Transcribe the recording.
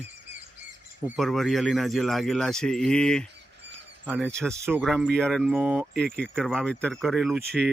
ઉપર વરિયાળીના જે લાગેલા છે એ, અને 600 ગ્રામ બિયારણમાં 1 એકર વાવેતર કરેલું છે.